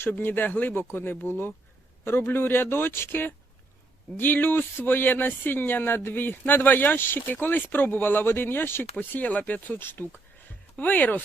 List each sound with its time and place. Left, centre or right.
0.0 s speech: left